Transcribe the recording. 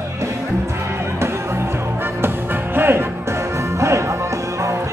Hey, hey.